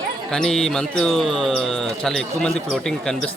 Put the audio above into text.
కానీ ఈ మంత్ చాలా ఎక్కువ మంది ఫ్లోటింగ్ కనిపిస్తుంది.